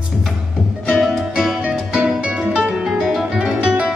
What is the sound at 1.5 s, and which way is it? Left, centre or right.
Music, centre.